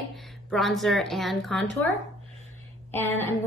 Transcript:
Bronzer and contour. And I'm